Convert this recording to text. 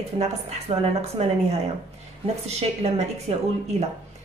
في الناقص تحصلوا على ناقص ما لا نهاية. نفس الشيء لما x يؤول إلى.